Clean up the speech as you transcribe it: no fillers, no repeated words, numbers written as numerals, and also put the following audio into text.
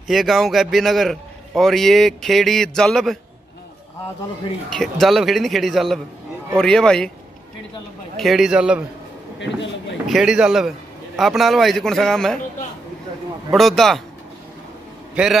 ये गांव गैबी नगर और ये खेड़ी जालब, जालब खेड़ी नहीं, खेड़ी जालब। और ये भाई खेड़ी जालब, खेड़ी जालब। अपना भाई जी कौन सा काम है? बड़ौदा। फिर।